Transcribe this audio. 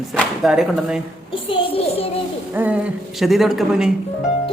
ഇതാരെ കൊണ്ടുവന്നേ? ഷദീദ് എവിടേക്കാ പോയിനെ?